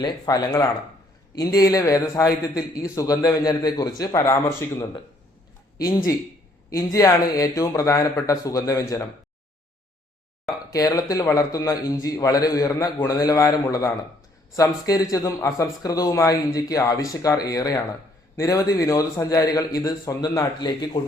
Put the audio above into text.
ഫലങ്ങളാണ്. ഇന്ത്യയിലെ വേദസാഹിത്യത്തിൽ ഈ സുഗന്ധവ്യഞ്ജനത്തെക്കുറിച്ച് പരാമർശിക്കുന്നുണ്ട്. ഇഞ്ചി. ഇഞ്ചിയാണ് ഏറ്റവും പ്രധാനപ്പെട്ട സുഗന്ധവ്യഞ്ജനം. കേരളത്തിൽ വളർത്തുന്ന ഇഞ്ചി വളരെ ഉയർന്ന ഗുണനിലവാരമുള്ളതാണ്. സംസ്കരിച്ചതും അസംസ്കൃതവുമായ ഇഞ്ചിക്ക് ആവശ്യക്കാർ ഏറെയാണ്. നിരവധി വിനോദസഞ്ചാരികൾ ഇത് സ്വന്തം നാട്ടിലേക്ക്.